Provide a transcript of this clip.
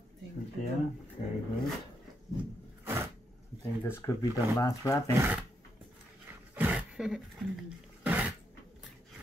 Cynthia, very good. I think this could be the last wrapping.